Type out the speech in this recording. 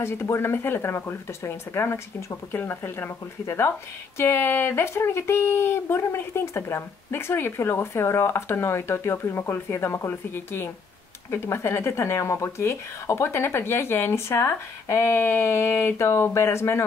Γιατί μπορεί να μην θέλετε να με ακολουθείτε στο Instagram, να ξεκινήσουμε από εκεί, αλλά να θέλετε να με ακολουθείτε εδώ. Και δεύτερον, γιατί μπορεί να μην έχετε Instagram. Δεν ξέρω για ποιο λόγο θεωρώ αυτονόητο ότι όποιος με ακολουθεί εδώ, με ακολουθεί και εκεί, γιατί μαθαίνετε τα νέα μου από εκεί. Οπότε ναι, παιδιά, γέννησα το περασμένο.